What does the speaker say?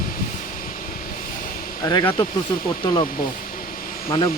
রেগা তো প্রচুর করতে লাগবো, মানে।